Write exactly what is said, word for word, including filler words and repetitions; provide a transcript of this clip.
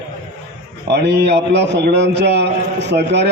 आणि आपला सगळ्यांच्या सहकार्य.